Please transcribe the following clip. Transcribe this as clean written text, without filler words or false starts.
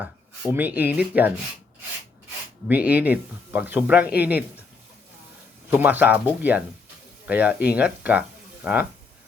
Umiinit yan. Umiinit. Pag sobrang init, sumasabog yan. Kaya ingat ka. Ha?